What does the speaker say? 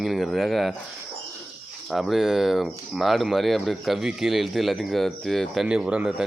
திங்கணுங்கிறதுக்காக அப்படியே மாடு மாதிரி அப்படியே கவ்வி கீழே இழுத்து எல்லாத்தையும் தண்ணியை பூரா அந்த தண்ணி.